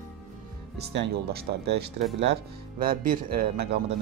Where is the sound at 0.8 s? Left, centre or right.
Right.